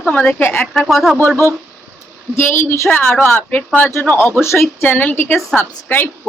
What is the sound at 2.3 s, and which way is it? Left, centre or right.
A woman's voice, left.